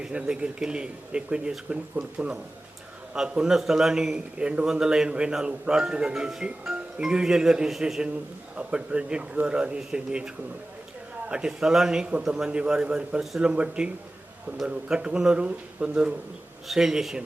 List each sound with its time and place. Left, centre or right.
0.0 s a man's voice: centre
16.6 s a man's voice: centre